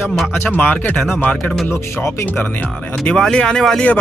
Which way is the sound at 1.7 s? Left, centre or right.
Left.